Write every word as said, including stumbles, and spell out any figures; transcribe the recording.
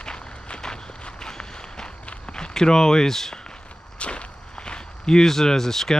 You could always use it as a scaffold.